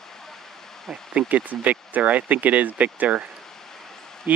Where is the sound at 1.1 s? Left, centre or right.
Right.